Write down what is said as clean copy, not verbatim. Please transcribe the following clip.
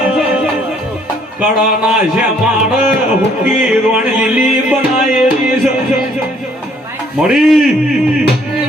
કડાના શ્યામાળ હુકી રોણ લીલી બનાયેલી છે મળી.